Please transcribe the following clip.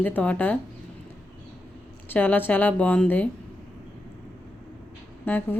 తోట చాలా చాలా బాగుంది. నాకు.